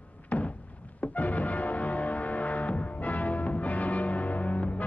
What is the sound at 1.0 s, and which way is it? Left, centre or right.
Music, left.